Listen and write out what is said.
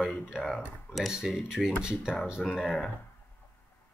Let's say 20,000 naira.